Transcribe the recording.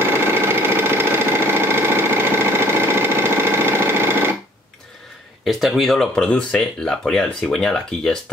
Este ruido lo produce la polea del cigüeñal. Aquí ya está.